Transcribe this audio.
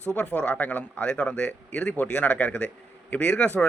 Super 4 ஆட்டங்களும் அதை தொடர்ந்து இறுதிப் போட்டியும் நடக்க இருக்குது. இப்படி இருக்கிற சூழல்.